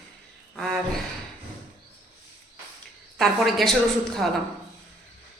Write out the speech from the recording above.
আর তারপরে গ্যাসের ওষুধ খাওয়ালাম।